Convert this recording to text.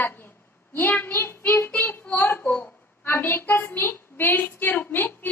ये हमने 54 को अबेकस में बेट्स के रूप में।